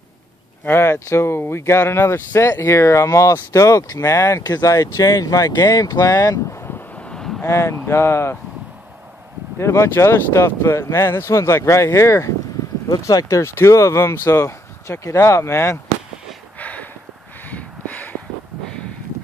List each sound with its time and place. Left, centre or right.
0.7 s speech: left
4.5 s speech: left
6.5 s vehicle: left
7.0 s a sound: centre
7.4 s speech: left
9.6 s speech: left
13.4 s speech: left
16.5 s a sound: left